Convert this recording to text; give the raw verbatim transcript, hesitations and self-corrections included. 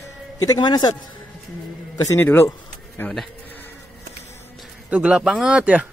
Kita kemana, Sat? Ke sini dulu. Ya udah. Tuh gelap banget ya.